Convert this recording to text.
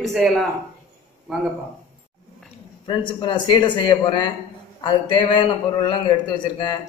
எப்படி செய்யலாம் வாங்கப்பா. ஃப்ரெண்ட்ஸ், இப்போ நான் சீடை செய்ய போகிறேன். அதுக்கு தேவையான பொருள்லாம் இங்கே எடுத்து வச்சுருக்கேன்.